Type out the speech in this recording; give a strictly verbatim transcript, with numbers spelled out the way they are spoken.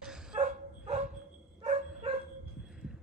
(no speech)